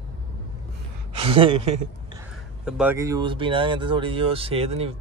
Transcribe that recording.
ते बाकी जूस पीना गै ते थोह्ड़ी जेही ओह् सेह्त निं।